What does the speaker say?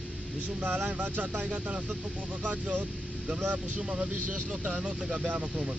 ושום נעליים, ועד שאתה הגעת לעשות פה פרובוקציות, גם לא היה פה שום ערבי שיש לו טענות לגבי המקום הזה.